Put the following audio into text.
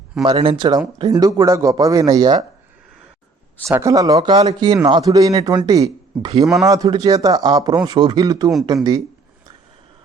మరణించడం రెండూ కూడా గొప్పవేనయ్యా. సకల లోకాలకి నాథుడైనటువంటి భీమనాథుడి చేత ఆ పురం శోభిల్లుతూ ఉంటుంది.